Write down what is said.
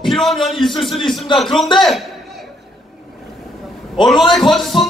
필요한 면이 있을 수도 있습니다. 그런데 언론의 거짓